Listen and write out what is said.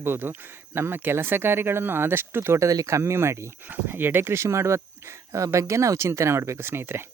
ನಮ್ಮ ಕೆಲಸ ಕಾರ್ಯಗಳನ್ನು ಆದಷ್ಟು ತೋಟದಲ್ಲಿ ಕಮ್ಮಿ ಮಾಡಿ ಎಡೆ ಕೃಷಿ ಮಾಡುವ ಬಗ್ಗೆ ನಾವು ಚಿಂತನೆ ಮಾಡಬೇಕು ಸ್ನೇಹಿತರೆ.